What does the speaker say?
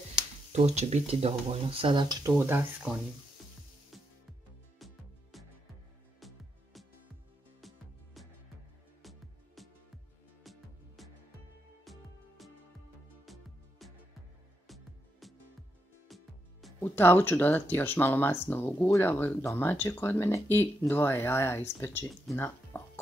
To će biti dovoljno. Sada ću to da sklonim. U tavu ću dodati još malo maslinovog ulja, ovo je domaće kod mene, i dvoje jaja ispeći na oko.